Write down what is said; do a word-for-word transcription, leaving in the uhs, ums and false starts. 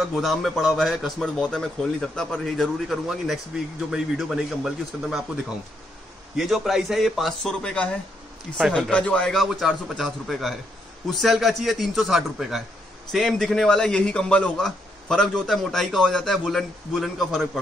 गोदाम में पड़ा हुआ है, कस्टमर बहुत है, मैं खोल नहीं सकता, पर ये जरूरी करूंगा कि नेक्स्ट वीक जो मेरी वीडियो बनेगी कंबल की उसके अंदर मैं आपको दिखाऊं। ये जो प्राइस है ये पाँच सौ रुपए का है। इससे हल्का जो आएगा वो चार सौ पचास रुपए का है। उससे हल्का चाहिए तीन सौ साठ रुपए का है। सेम दिखने वाला यही कंबल होगा, फर्क जो होता है मोटाई का हो जाता है, वुलन वुलन का फर्क पड़ता है।